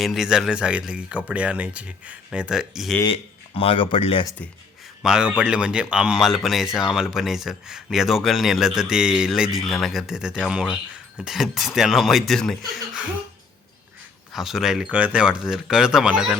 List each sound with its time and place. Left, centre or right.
0.0 s speech: centre
3.8 s speech: left
5.0 s speech: centre
6.2 s speech: centre
14.3 s speech: centre